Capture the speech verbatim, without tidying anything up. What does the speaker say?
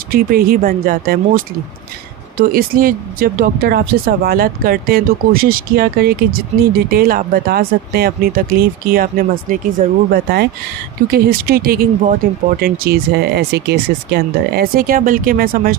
पे ही बन जाता है मोस्टली। तो इसलिए जब डॉक्टर आपसे सवालात करते हैं तो कोशिश किया करें कि जितनी डिटेल आप बता सकते हैं अपनी तकलीफ़ की या अपने मसले की, ज़रूर बताएं, क्योंकि हिस्ट्री टेकिंग बहुत इंपॉर्टेंट चीज़ है ऐसे केसेस के अंदर। ऐसे क्या, बल्कि मैं समझ।